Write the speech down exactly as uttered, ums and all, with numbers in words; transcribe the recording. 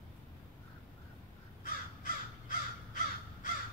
(no speech)